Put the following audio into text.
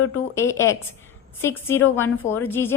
02 AX 6014, GJ.